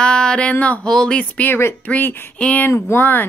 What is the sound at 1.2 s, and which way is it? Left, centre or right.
Speech, left.